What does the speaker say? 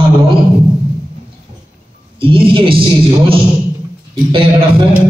Άλλον, η ίδια η σύζυγος υπέγραφε.